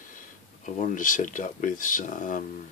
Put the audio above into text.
I wanted to set it up with some